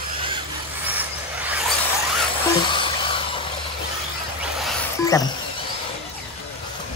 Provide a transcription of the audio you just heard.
7.